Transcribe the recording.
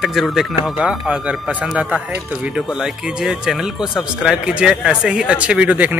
तक जरूर देखना होगा। अगर पसंद आता है तो वीडियो को लाइक कीजिए, चैनल को सब्सक्राइब कीजिए ऐसे ही अच्छे वीडियो देखने।